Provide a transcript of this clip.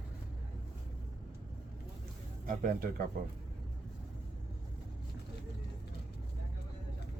আর প্যান্টের কাপড়।